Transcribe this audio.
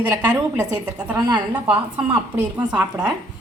இதில் கருவேப்பிலை சேர்த்துருக்கிறதுனால நல்லா வாசமாக அப்படி இருக்கும் சாப்பிட.